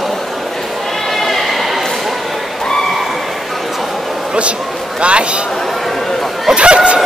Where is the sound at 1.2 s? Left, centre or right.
Centre.